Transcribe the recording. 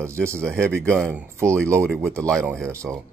This is a heavy gun fully loaded with the light on here. So.